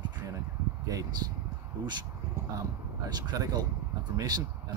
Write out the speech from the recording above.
Training guidance. Those is critical information in